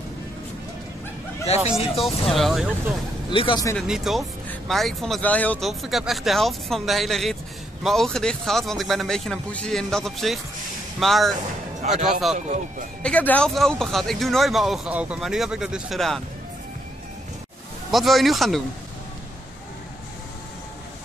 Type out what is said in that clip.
Jij vindt het niet tof? Jawel, heel tof. Lucas vindt het niet tof, maar ik vond het wel heel tof. Ik heb echt de helft van de hele rit mijn ogen dicht gehad, want ik ben een beetje een pussy in dat opzicht. Maar het was wel cool. Open. Ik heb de helft open gehad. Ik doe nooit mijn ogen open, maar nu heb ik dat dus gedaan. Wat wil je nu gaan doen?